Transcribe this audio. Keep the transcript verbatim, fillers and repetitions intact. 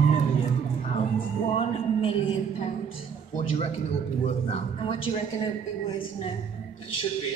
Million pounds. One million pounds. What do you reckon it would be worth now? And what do you reckon it would be worth now? It should be.